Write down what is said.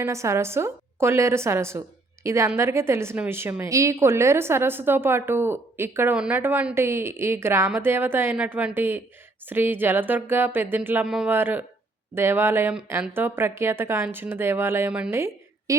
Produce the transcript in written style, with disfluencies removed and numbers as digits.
సరస్సు కొల్లేరు సరస్సు. ఇది అందరికీ తెలిసిన విషయమే. ఈ కొల్లేరు సరస్సుతో పాటు ఇక్కడ ఉన్నటువంటి ఈ గ్రామ దేవత అయినటువంటి శ్రీ జలదుర్గ పెద్దింట్లమ్మవారు దేవాలయం ఎంతో ప్రఖ్యాత కాంచిన దేవాలయం అండి. ఈ